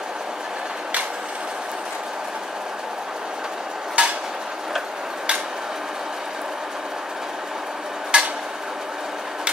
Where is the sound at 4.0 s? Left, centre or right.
Right.